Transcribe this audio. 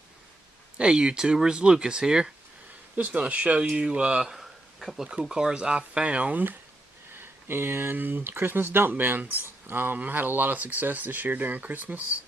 Hey YouTubers, Lucas here. Just going to show you a couple of cool cars I found in Christmas dump bins. I had a lot of success this year during Christmas.